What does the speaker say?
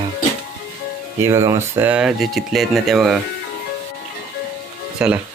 हे बघा, मस्त जे चितले आहेत ना, त्या बघा. चला.